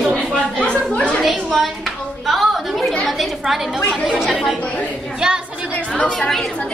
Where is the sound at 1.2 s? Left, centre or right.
Centre.